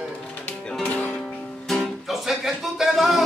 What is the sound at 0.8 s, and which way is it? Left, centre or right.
Music, left.